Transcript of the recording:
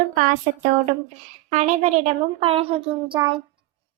பாசத்தோடும் அனைவரிடமும் பழகுகின்றாய்.